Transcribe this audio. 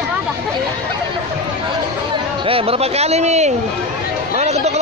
Berapa kali mi? Mana ketua